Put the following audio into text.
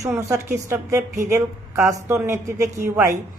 1959 খ্রিস্টাব্দে ফিদেল কাস্ত্রোর নেতৃত্বে কিউবায়।